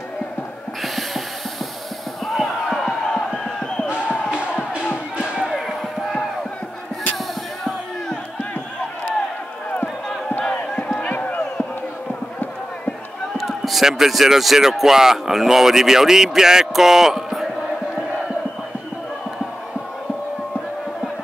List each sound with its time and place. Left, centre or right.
0.8 s a sound: centre
2.2 s music: centre
2.9 s crowd: centre
3.8 s basketball bounce: centre
4.3 s music: centre
5.1 s a sound: centre
5.5 s a sound: centre
10.4 s crowd: left
11.0 s chop: left
13.4 s speech: centre